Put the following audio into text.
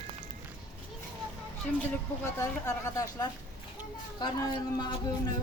Şimdilik bu kadar arkadaşlar. Kanalıma abone.